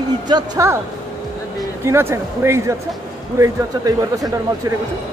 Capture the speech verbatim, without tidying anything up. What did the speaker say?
इज्जत छ किन छैन? पुरै इज्जत छ, पुरै इज्जत छ, त्यही भएर त सेन्ट्रल मल छिरेको छु।